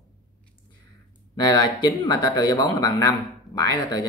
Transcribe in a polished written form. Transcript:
Này là 9 mà ta trừ cho 4 là bằng 5, 7 ta trừ cho